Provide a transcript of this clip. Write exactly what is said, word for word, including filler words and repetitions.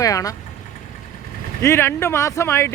ആണ്. ഈ രണ്ട് മാസമായിട്ട്.